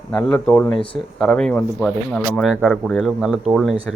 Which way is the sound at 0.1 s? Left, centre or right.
Centre.